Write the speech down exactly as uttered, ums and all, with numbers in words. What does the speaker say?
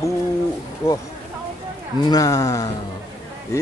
Bu. Wah. Nah.